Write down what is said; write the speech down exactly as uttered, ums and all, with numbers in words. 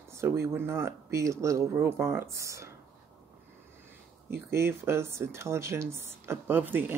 so we would not be little robots. You gave us intelligence above the